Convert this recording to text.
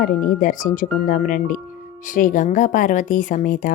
వారిని దర్శించుకుందాం రండి. శ్రీ గంగా పార్వతీ సమేత.